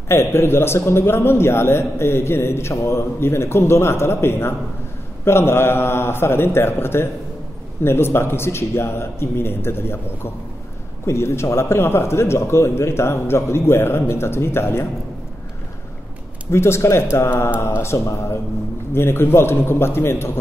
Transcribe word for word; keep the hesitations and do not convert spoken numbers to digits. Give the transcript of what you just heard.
È il periodo della seconda guerra mondiale e viene, diciamo, gli viene condonata la pena per andare a fare da interprete nello sbarco in Sicilia imminente da lì a poco. Quindi, diciamo, la prima parte del gioco in verità è un gioco di guerra ambientato in Italia. Vito Scaletta, insomma, viene coinvolto in un combattimento.